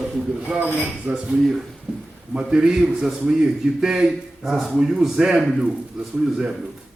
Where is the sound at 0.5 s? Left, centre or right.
Right.